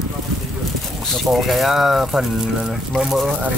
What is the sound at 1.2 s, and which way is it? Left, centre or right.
Speech, centre.